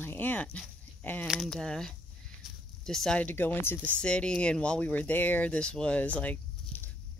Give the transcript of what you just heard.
My aunt, and decided to go into the city. And while we were there, this was like